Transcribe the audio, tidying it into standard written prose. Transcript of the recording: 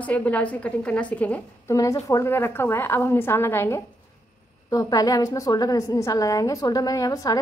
से ब्लाउज की कटिंग करना सीखेंगे। तो मैंने इसे फोल्ड करके रखा हुआ है। अब हम निशान लगाएंगे। तो पहले हम इसमें शोल्डर का निशान लगाएंगे। शोल्डर मैंने यहाँ पर साढ़े